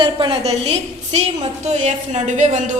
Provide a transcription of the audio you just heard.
ದರ್ಪಣದಲ್ಲಿ C ಮತ್ತು F ನಡುವೆ ಒಂದು.